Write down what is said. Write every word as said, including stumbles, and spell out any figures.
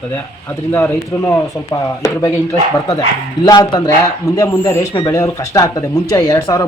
ಅದರಿಂದ ರೈತರು ಸ್ವಲ್ಪ ಇದ್ರ ಬಗ್ಗೆ ಇಂಟ್ರೆಸ್ಟ್ ಬರ್ತದೆ. ಇಲ್ಲ ಅಂತಂದರೆ ಮುಂದೆ ಮುಂದೆ ರೇಷ್ಮೆ ಬೆಳೆಯೋರು ಕಷ್ಟ ಆಗ್ತದೆ. ಮುಂಚೆ ಎರಡು ಸಾವಿರ.